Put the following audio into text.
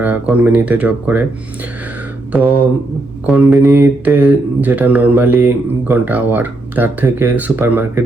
কনবিনিতে job করে। তো কনবিনিতে যেটা নর্মালি ঘন্টা আওয়ার, তার থেকে সুপার মার্কেট।